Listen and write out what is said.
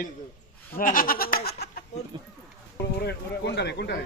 কোনটা রে, কোনটা রে?